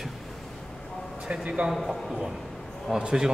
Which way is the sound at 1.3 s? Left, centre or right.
Right.